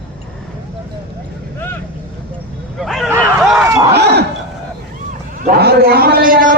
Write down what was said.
రామయ్య గారు.